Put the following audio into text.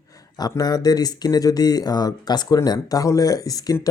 আপনাদের স্কিনে যদি কাজ করে নেন তাহলে স্কিনটা।